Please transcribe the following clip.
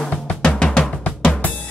(no speech)